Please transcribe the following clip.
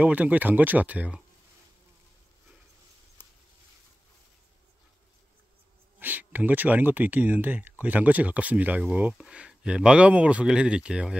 제가 볼 땐 거의 단거치 같아요. 단거치가 아닌 것도 있긴 있는데 거의 단거치에 가깝습니다. 이거 예, 마가목으로 소개를 해드릴게요.